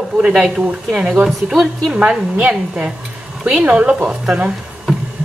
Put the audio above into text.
Oppure dai turchi, nei negozi turchi, ma niente, qui non lo portano.